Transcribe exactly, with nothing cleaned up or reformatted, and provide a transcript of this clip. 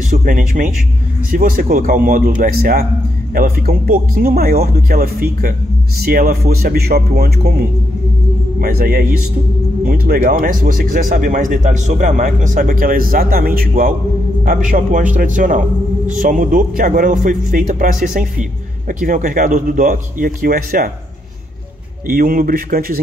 Surpreendentemente, se você colocar o módulo do R C A, ela fica um pouquinho maior do que ela fica se ela fosse a Bishop Wand comum. Mas aí é isto, muito legal, né? Se você quiser saber mais detalhes sobre a máquina, saiba que ela é exatamente igual à Bishop Wand tradicional. Só mudou porque agora ela foi feita para ser sem fio. Aqui vem o carregador do dock e aqui o R C A. E um lubrificantezinho.